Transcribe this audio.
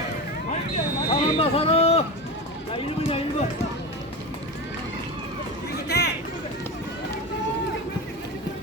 강한마 살아. 자, 1분이야, 1분.